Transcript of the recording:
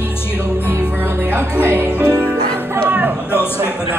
Need you to leave early. Okay. No skipping.